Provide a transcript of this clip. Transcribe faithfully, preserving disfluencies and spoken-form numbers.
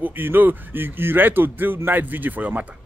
You know, you, you ready to do night vigil for your matter.